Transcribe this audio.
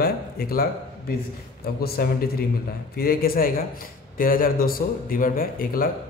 1,20,000, तो आपको 73 मिल रहा है। फिर ये कैसा आएगा, 13,200 डिवाइड बाय 1 लाख।